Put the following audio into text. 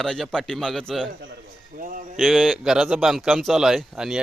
घराच्या पाठीमागचं हे घराचं बांधकाम चालू आहे आणि.